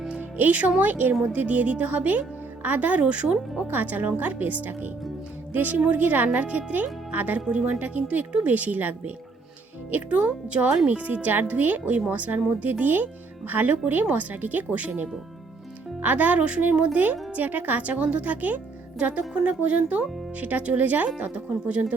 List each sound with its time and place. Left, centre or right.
0.2 s music: right
0.8 s speech: right
3.7 s speech: right
7.4 s speech: right
7.8 s speech: right
10.1 s speech: right
18.9 s speech: right